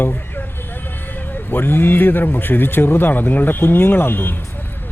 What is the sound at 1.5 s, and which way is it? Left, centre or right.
Speech, left.